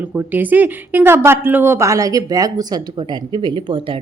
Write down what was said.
కొట్టేసి ఇంకా బట్టలు అలాగే బ్యాగ్ సర్దుకోవటానికి వెళ్ళిపోతాడు.